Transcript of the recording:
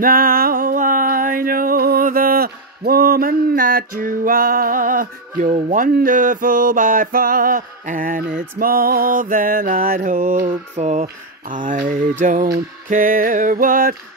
Now I know the woman that you are. You're wonderful by far, and it's more than I'd hoped for. I don't care what